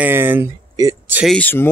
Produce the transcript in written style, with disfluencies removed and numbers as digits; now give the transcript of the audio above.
And it tastes more.